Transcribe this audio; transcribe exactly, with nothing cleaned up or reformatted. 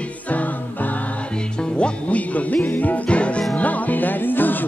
What we believe is not that unusual.